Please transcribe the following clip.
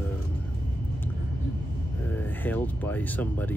held by somebody.